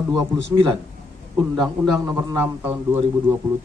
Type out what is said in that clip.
29 Undang-Undang Nomor 6 Tahun 2023.